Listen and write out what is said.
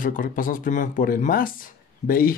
Pasamos primero por el más, BI.